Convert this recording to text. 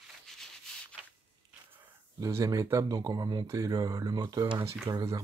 Deuxième étape, donc on va monter le moteur ainsi que le réservoir.